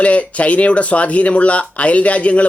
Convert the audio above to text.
ചൈനയുടെ സ്വാധീനമുള്ള അയൽ രാജ്യങ്ങൾ.